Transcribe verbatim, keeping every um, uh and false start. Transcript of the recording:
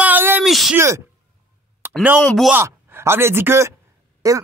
Mare monsieur nan un bois. Ça veut dire que.